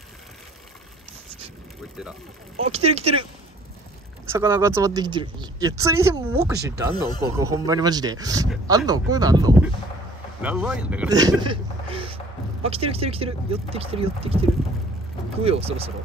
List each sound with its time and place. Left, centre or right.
2.6 s speech: right
4.3 s speech: centre